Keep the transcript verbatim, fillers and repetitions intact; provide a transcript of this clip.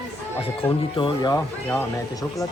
Also Konditor, ja, ja, wir haben Schokolade.